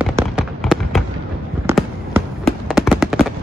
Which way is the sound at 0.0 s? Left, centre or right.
Centre.